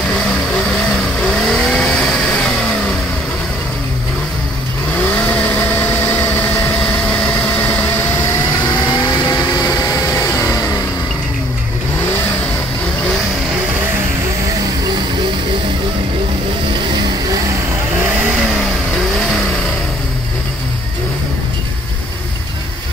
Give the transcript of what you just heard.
(no speech)